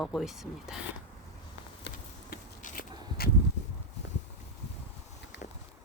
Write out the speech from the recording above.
있습니다.